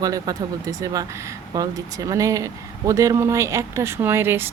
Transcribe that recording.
কলে কথা বলতেছে বা কল দিচ্ছে। মানে ওদের মনে হয় একটা সময় রেস্ট।